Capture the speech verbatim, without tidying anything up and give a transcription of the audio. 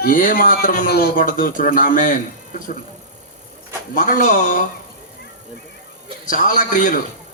ఏ మాత్రమును లోబడదు. చూడండి, ఆమేన్. ఇక్కడ చూడండి, మనలో చాలా క్రియలు.